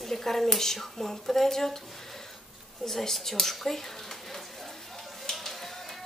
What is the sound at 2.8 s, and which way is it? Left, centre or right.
Speech, centre.